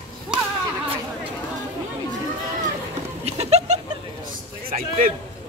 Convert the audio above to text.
Excited.